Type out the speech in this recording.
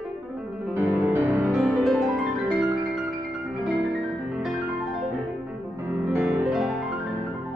(no speech)